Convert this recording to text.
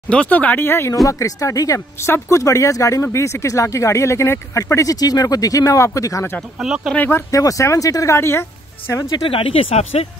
दोस्तों गाड़ी है इनोवा क्रिस्टा, ठीक है, सब कुछ बढ़िया है इस गाड़ी में, 20-21 लाख की गाड़ी है, लेकिन एक अटपटी सी चीज मेरे को दिखी, मैं वो आपको दिखाना चाहता हूँ। अनलॉक करना एक बार, देखो 7 सीटर गाड़ी है, 7 सीटर गाड़ी के हिसाब से।